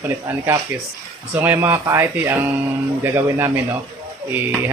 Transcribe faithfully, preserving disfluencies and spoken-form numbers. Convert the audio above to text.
Punit Capiz. So ngayon mga ka-I T, ang gagawin namin, no, i-